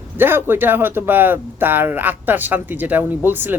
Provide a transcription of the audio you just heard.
যাই হোক, ওইটা হয়তো বা তার আত্মার শান্তি যেটা উনি বলছিলেন।